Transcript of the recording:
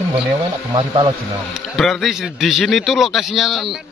Nggone enak Gemah Ripah Loh Jinawi. Berarti di sini tuh lokasinya.